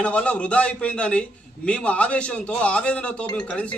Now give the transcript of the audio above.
వల్ల వృధా అయిపోయిందని మేము ఆవేశంతో ఆవేదనతో మేము కడియం.